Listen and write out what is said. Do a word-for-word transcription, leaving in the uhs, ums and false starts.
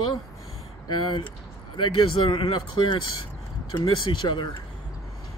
And that gives them enough clearance to miss each other.